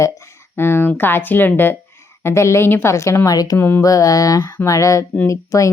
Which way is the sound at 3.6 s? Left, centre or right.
Left.